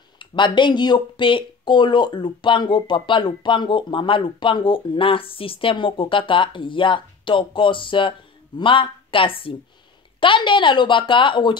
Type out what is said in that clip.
Babengi yo mpe kolo lupango, papa lupango, mama lupango, na système moko kaka ya tokos makasi. Kande nalobaka, okoki.